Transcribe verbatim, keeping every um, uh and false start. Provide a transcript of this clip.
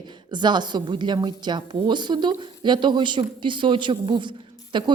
Засобу для миття посуду, для того, щоб пісочок був такий.